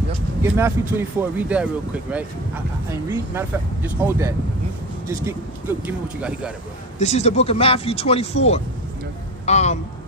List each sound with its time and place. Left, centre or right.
0.4 s speech: centre
3.1 s speech: centre
5.9 s speech: centre
7.0 s speech: left